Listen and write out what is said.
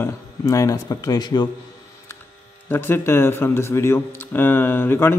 9 aspect ratio. That's it from this video. Regarding